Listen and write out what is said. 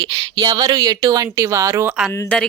ఎవరు ఎటువంటి వారు అందరి.